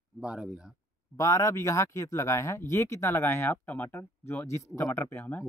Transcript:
12 बीघा। 12 बीघा खेत लगाए हैं। ये कितना लगाए हैं आप टमाटर, जो जिस टमाटर पे हम हैं?